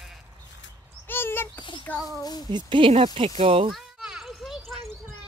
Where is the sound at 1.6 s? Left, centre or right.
Left.